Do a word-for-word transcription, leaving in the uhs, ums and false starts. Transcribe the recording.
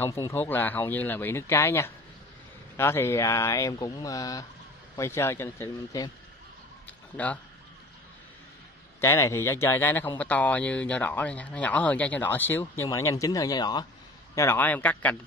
Không phun thuốc là hầu như là bị nứt trái nha. Đó thì à, em cũng à, quay sơ cho anh chị mình xem. Đó. Trái này thì trái chơi trái nó không có to như nho đỏ đâu nha, nó nhỏ hơn trái nho đỏ xíu nhưng mà nó nhanh chín hơn nho đỏ. Nho đỏ em cắt cành.